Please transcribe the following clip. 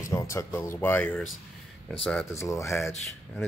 It's gonna tuck those wires inside this little hatch, and